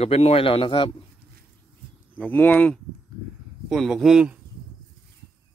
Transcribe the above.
ก็เป็นหน่วยแล้วนะครับ บักม่วง พุ้นบักฮุ่ง